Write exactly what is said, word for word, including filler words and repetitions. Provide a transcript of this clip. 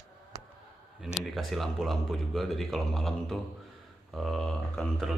Ini dikasih lampu-lampu juga, jadi kalau malam tuh eh, akan terlihat.